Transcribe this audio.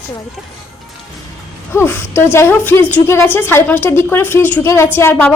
বাড়িতে। হুফ, তো যাই হোক, ফ্রিজ ঢুকে গেছে, 5:30টার দিক করে ফ্রিজ ঢুকে গেছে। আর বাবা